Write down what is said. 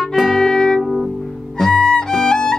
(no speech)